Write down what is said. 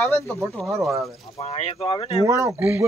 આવે ને તો ભઠ્ઠો સારો આવે. પણ અહીંયા તો આવે ને. ધુવાણો ઘૂંઘો.